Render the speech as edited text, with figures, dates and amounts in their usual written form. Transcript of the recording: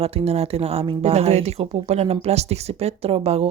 Tingnan natin ang aming bahay. Pinag-ready ko po pala ng plastic si Petro bago.